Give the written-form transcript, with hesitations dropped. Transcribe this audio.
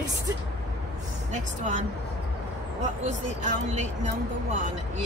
Next one. What was the only number one